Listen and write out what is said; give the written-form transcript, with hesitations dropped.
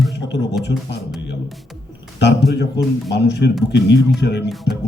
17 বছর পার হয়ে গেল। তারপরে যখন মানুষের বুকে নির্বিচারে মিথ্যা।